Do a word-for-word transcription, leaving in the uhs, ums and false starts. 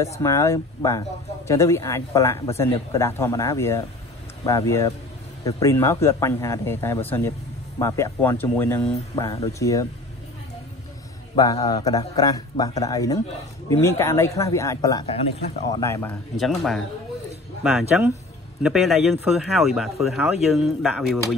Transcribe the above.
ស្មើបាទអញ្ចឹងទៅវាអាចប្រឡាក់បើសិនជាក្រដាសធម្មតាវាបាទវាទៅ print មកគឺអត់បញ្ហាទេតែបើសិនជាបាទពាក់ព័ន្ធជាមួយនឹងបាទដូចជាបាទក្រដាសក្រាស់បាទក្រដាសអីហ្នឹងវាមានករណីខ្លះវាអាចប្រឡាក់ករណីខ្លះក៏អត់ដែរបាទអញ្ចឹងណាបាទបាទអញ្ចឹងនៅពេលដែលយើងធ្វើហើយបាទធ្វើហើយយើងដាក់វាវិញ។